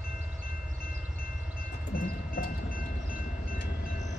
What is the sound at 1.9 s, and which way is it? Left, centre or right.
Train, left.